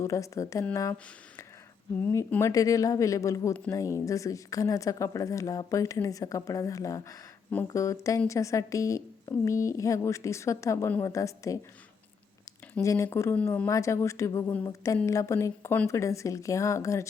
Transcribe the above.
दूर असतं, त्यांना मी मटेरियल अवेलेबल होत नाही. जसं की खणाचा कपडा झाला, पैठणीचा कपडा झाला, मग त्यांच्यासाठी मी ह्या गोष्टी स्वतः बनवत असते, जेणेकरून माझ्या गोष्टी बघून मग त्यांना पण एक कॉन्फिडन्स येईल की हां, घरच्या.